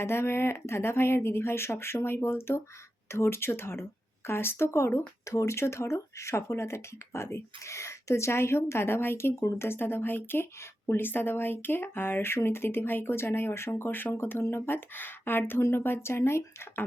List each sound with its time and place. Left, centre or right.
0.0 s speech: left